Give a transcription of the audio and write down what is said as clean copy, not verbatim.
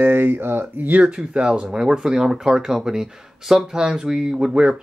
Year 2000, when I worked for the Armored Car Company, sometimes we would wear